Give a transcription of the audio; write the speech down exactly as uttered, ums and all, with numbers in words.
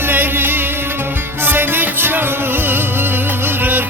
Seni çağırır.